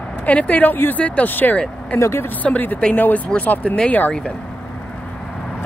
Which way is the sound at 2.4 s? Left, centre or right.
Left.